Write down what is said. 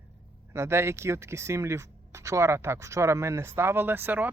На деякі такі сім'ї вчора ми не ставили сироп.